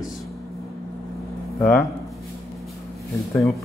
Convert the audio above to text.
Tá? Ele tem o